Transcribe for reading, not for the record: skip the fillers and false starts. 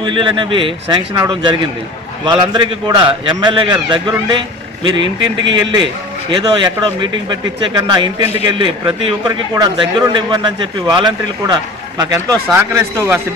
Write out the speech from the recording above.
ఇల్లులు అనేవి శాంక్షన్ అవడం జరిగింది. వాళ్ళందరికీ కూడా ఎమ్మెల్యే గారు దగ్గరుండి మీరు ఇంటింటికి వెళ్ళి ఏదో ఎక్కడో మీటింగ్ పెట్టిచ్చే కన్నా ఇంటింటికి వెళ్ళి ప్రతి ఒక్కరికి కూడా దగ్గరుండి ఇవ్వండి అని చెప్పి వాలంటీర్లు కూడా మాకెంతో సహకరిస్తూ.